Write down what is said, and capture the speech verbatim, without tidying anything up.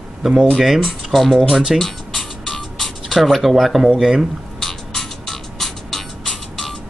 The mole game. It's called Mole Hunting. It's kind of like a whack-a-mole game.